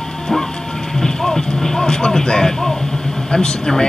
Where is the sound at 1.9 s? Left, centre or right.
Left.